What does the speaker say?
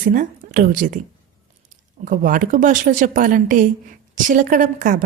రోజుది. ఒక వాడుక భాషలో చెప్పాలంటే చిలకడం కాబట్టి.